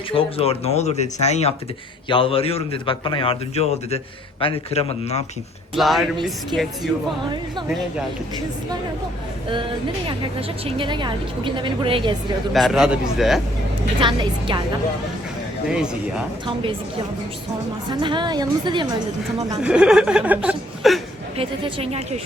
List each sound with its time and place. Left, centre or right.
0.1 s a man's voice: centre
5.7 s a man's voice: centre
10.7 s a woman's voice: centre
12.5 s a man's voice: centre
14.0 s a woman's voice: centre
18.0 s a woman's voice: centre
19.6 s speech: centre
21.3 s a woman's voice: centre